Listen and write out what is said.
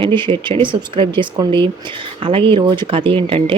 చేయండి, షేర్ చేయండి, సబ్స్క్రైబ్ చేసుకోండి. అలాగే ఈరోజు కథ ఏంటంటే,